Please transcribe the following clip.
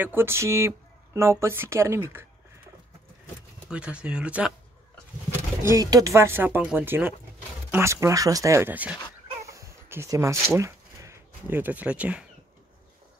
Trecut și nu au pățit chiar nimic. Uitați mieluța. Ei tot varsă apa în continuu. Masculașul ăsta, ia uitați-l. Este mascul. Ia uitați-l aici.